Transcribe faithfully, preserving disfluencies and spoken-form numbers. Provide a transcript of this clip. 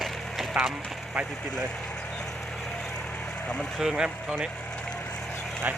ติดตามไปติดๆเลย กับมันเทิงนะครับช่วงนี้ ไป